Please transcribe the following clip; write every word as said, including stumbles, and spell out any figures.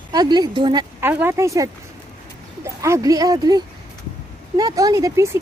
Ugly. Do not, uh, what I said. Ugly, ugly. Not only the physical.